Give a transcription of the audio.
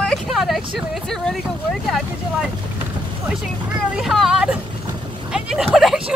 Workout actually, it's a really good workout because you're like pushing really hard and you're not actually.